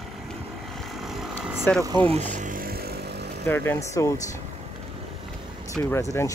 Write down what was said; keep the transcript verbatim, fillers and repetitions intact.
Set of homes that are then sold to residential.